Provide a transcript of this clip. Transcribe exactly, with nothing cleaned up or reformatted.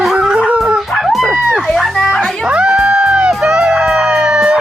Ayan na! Ayun. Ah!